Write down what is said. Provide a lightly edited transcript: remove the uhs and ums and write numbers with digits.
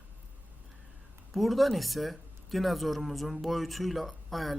Buradan ise dinozorumuzun boyutuyla ayarlayabiliriz.